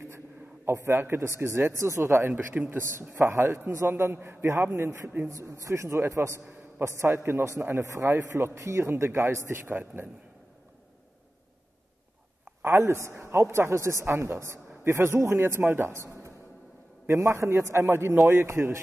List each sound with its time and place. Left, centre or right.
0.7 s a man's voice: right
2.5 s a man's voice: right
3.3 s a man's voice: right
5.3 s a man's voice: right
9.7 s a man's voice: right
12.6 s a man's voice: right